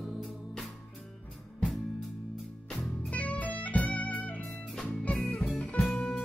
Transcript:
(no speech)